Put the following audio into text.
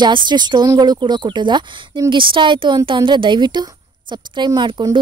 ಜಾಸ್ತಿ ಸ್ಟೋನ್ಗಳು ಕೂಡ ಕೊಟ್ಟಿದ. ನಿಮ್ಗೆ ಇಷ್ಟ ಆಯಿತು ಅಂತ ಅಂದರೆ ದಯವಿಟ್ಟು ಸಬ್ಸ್ಕ್ರೈಬ್ ಮಾಡಿಕೊಂಡು.